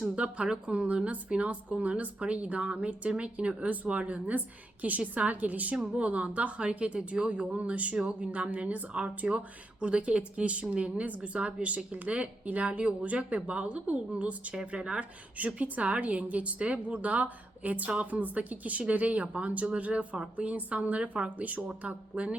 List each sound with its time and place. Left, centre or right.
0.2 s a woman's voice: right